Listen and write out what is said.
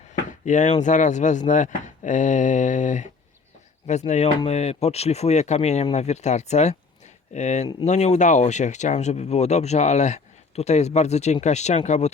Ja ją zaraz wezmę ją, podszlifuję kamieniem na wiertarce. No nie udało się, chciałem, żeby było dobrze, ale tutaj jest bardzo cienka ścianka, bo